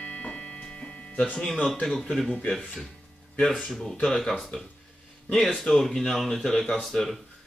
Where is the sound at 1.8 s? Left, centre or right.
Centre.